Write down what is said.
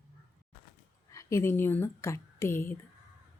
ഇതിനി ഒന്ന് കട്ട് ചെയ്ത്.